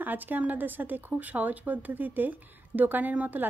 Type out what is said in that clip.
আজকে আপনাদের সাথে খুব সহজ পদ্ধতিতে দোকানের মতো।